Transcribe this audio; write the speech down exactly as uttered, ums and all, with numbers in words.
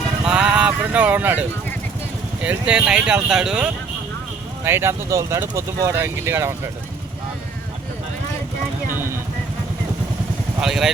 మా ఫ్రెండ్ ఒకడు ఉన్నాడు, వెళ్తే నైట్ వెళ్తాడు, నైట్ అంతా తోలుతాడు, పొద్దున పోవడానికి ఇంటికాడ ఉంటాడు. ఉమ్. వాళ్ళకి.